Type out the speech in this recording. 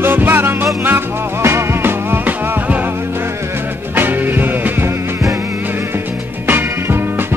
The bottom of my heart.